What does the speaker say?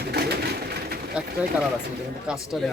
একটাই কালার আছে, এটা কিন্তু কাজটা।